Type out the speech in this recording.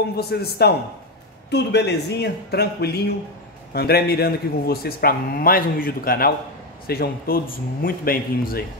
Como vocês estão? Tudo belezinha? Tranquilinho? André Miranda aqui com vocês para mais um vídeo do canal. Sejam todos muito bem-vindos aí.